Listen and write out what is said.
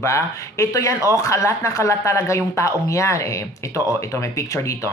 Ba? Ito yan, oh, kalat na kalat talaga yung taong yan. Eh, ito, oh, ito may picture dito.